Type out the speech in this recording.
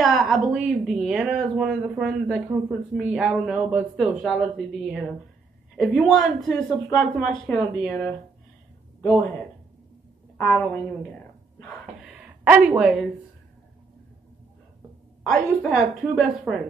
I believe Deanna is one of the friends that comforts me. I don't know, but still, shout out to Deanna. If you want to subscribe to my channel, Deanna, go ahead. I don't even care. Anyways, I used to have two best friends.